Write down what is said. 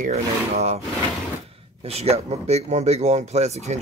Here, and then you got one big long plastic hinge.